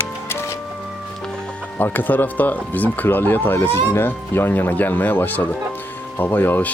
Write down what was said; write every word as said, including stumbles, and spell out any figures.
Arka tarafta bizim kraliyet ailesi yine yan yana gelmeye başladı. Hava yağış.